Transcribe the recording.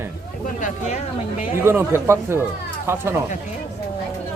Con cà khía mình bé. 이거는 100바트 4,000원. Cà khía.